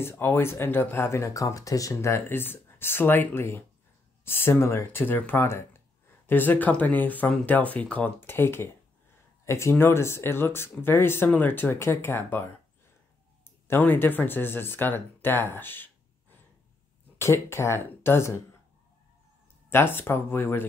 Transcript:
Always end up having a competition that is slightly similar to their product. There's a company from Delphi called Takit. If you notice, it looks very similar to a Kit Kat bar. The only difference is it's got a dash. Kit Kat doesn't. That's probably where the